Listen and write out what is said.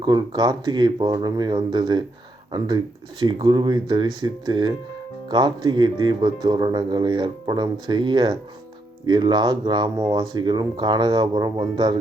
கார்த்திகை பௌர்ணமி வந்தது. அன்று ஸ்ரீ குருவை தரிசித்து கார்த்திகை தீப தோரணங்களை அர்ப்பணம் செய்ய எல்லா கிராமவாசிகளும் கானகாபுரம் வந்தார்கள்.